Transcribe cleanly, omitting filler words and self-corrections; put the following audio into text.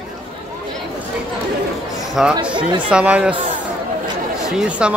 さあ、審査前です。審査前。